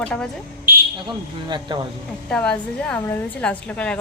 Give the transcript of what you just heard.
কটা বাজে? এখন 1টা বাজে। 1টা বাজে। যে আমরা ভেবেছি লাস্ট লোকাল।